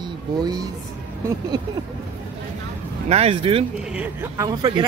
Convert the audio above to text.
Boys. Nice, dude. I won't forget.